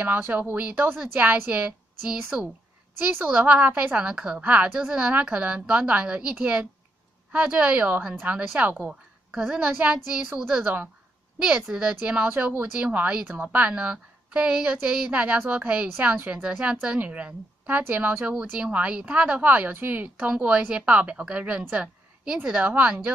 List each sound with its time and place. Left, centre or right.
0.0 s speech: right
3.3 s speech: centre